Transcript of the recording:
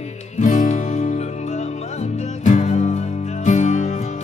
(no speech)